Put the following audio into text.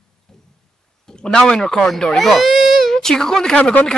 Well, now I'm recording, Dory. Go. Chica, go on the camera, go on the camera.